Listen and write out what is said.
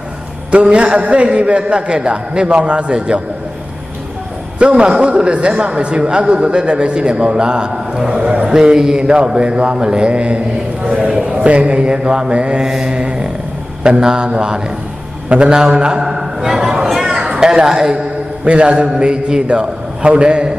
သူများအသက်ကြီးပဲသတ်ခဲ့တာ နှစ်ပေါင်း50ကျော် သူ့မှာကုသိုလ်တစ်စက်မှမရှိဘူး၊ အကုသိုလ်သက်သက်ပဲရှိတယ်မဟုတ်လား။ သေရင်တော့ဘယ်သွားမလဲ။ ပယ်ငရဲသွားမယ်။ တနာသွားတယ်။ မတနာဘူးလား။ အဲ့ဒါအဲ့မိသားစုမေးကြည့်တော့ ဟုတ်တယ်။